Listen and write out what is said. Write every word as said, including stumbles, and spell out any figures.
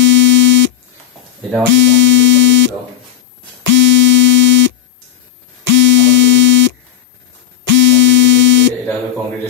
এটা আমাদের কংক্রিটের সদস্য। এটা হলো কংক্রিটের।